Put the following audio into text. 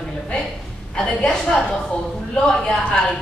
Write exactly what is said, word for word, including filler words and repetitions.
מלווה. הדגש בהדרכות הוא לא היה על